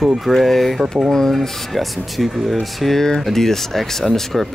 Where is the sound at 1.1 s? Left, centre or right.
Centre.